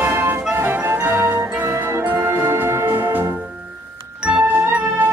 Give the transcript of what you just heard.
(no speech)